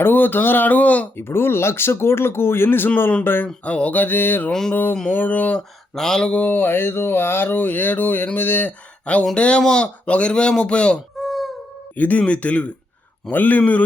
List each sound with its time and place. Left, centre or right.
0.0 s speech: left
1.1 s speech: left
3.4 s speech: left
5.9 s mantra: centre
6.3 s speech: left
9.3 s speech: left
11.2 s wail: centre
11.9 s speech: left